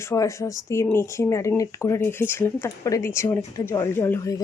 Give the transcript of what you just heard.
Soya sauce দিয়ে মেখে marinate করে রেখেছিলাম। তারপরে দেখছি অনেকটা জল জল হয়ে গেছে।